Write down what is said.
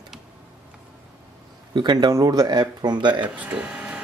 You can download the app from the App Store.